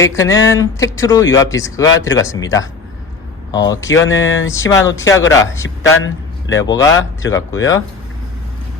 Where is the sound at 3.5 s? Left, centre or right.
Centre.